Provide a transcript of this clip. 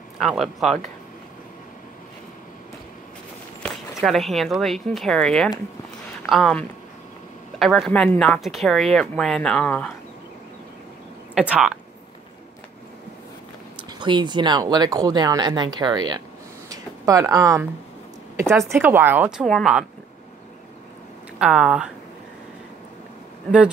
Outlet plug. It's got a handle that you can carry it. I recommend not to carry it when it's hot. Please, you know, let it cool down and then carry it. But it does take a while to warm up. The